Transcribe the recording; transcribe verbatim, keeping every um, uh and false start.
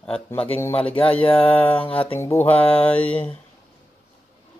At maging maligaya ang ating buhay.